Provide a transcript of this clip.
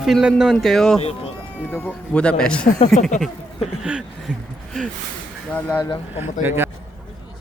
Finland naman kayo. Dito po. Budapest. Naalala, pamatay. Gaga.